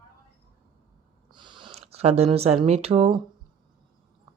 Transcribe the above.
સ્વાદ અનુસાર મીઠું.